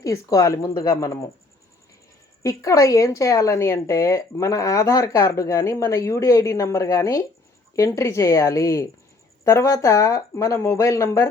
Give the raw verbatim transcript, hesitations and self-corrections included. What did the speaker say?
తీసుకోవాలి ముందుగా మనము. ఇక్కడ ఏం చేయాలని అంటే మన ఆధార్ కార్డు కానీ మన యూడిఐడి నెంబర్ కానీ ఎంట్రీ చేయాలి. తర్వాత మన మొబైల్ నంబర్.